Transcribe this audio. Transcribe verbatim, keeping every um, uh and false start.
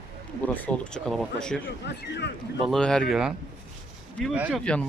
Burası oldukça kalabalıklaşıyor. Balığı her gören yanımda.